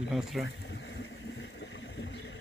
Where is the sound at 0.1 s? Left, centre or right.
Centre.